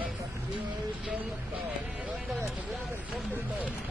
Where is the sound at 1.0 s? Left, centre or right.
Right.